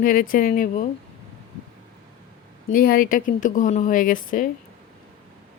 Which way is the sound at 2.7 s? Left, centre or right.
Left.